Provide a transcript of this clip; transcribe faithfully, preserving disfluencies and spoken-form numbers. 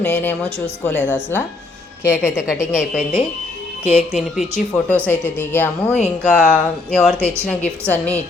నేనేమో చూసుకోలేదు అసలు. కేక్ అయితే కటింగ్ అయిపోయింది. కేక్ తినిపించి ఫొటోస్ అయితే దిగాము. ఇంకా ఎవరు తెచ్చిన గిఫ్ట్స్ అన్నీ.